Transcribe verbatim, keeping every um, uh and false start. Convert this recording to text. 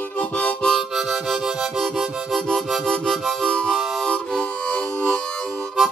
(no speech)